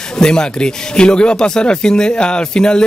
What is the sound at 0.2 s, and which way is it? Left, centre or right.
Speech, centre.